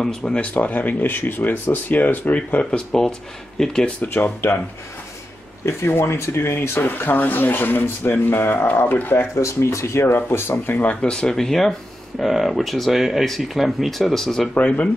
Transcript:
When they start having issues, whereas this here is very purpose built, it gets the job done. If you're wanting to do any sort of current measurements, then I would back this meter here up with something like this over here, which is a AC clamp meter. This is a Braben.